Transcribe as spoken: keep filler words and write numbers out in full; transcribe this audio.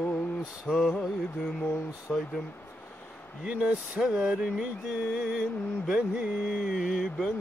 Olsaydım, olsaydım, yine sever miydin beni, beni?